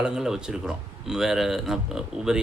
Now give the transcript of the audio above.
காலங்களில் வச்சுருக்குறோம். வேறு உபரி.